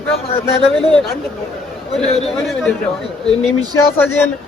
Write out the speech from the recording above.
നിലവില് ഒരു നിമിഷ സജയൻ.